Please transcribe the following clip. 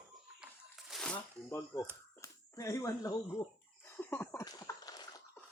Ha? Yung bag ko. Naiwan logo.